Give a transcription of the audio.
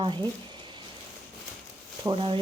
आहे. थोडा वेळ.